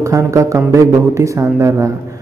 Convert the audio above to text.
खान का कमबैक बहुत ही शानदार रहा।